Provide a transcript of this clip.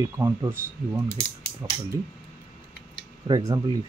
Contours you won't get properly. For example, if